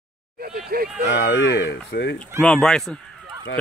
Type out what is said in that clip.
Oh, yeah, see? Come on, Bryson.